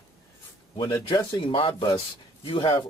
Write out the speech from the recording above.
When addressing Modbus, you have